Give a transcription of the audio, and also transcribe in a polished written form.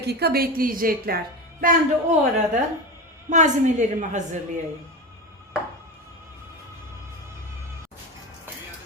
Dakika bekleyecekler. Ben de o arada malzemelerimi hazırlayayım.